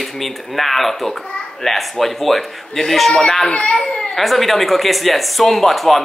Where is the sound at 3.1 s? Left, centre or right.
Centre.